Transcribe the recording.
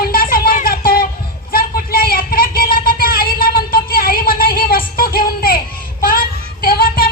समोर जातो. जर कुठल्या यात्रेत गेला तर त्या आईला म्हणतो की आई, मला ही वस्तू घेऊन दे. पण तेव्हा त्या